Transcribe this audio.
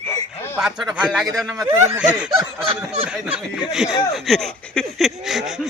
পাঁচ ছটা ভালো লাগিয়ে দাও না মাত্র মুখে, অসুবিধা কোথায় তুমি?